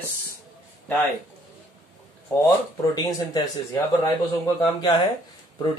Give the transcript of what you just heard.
Type for protein synthesis. यहां पर ribosome का काम क्या है? प्रोटीन।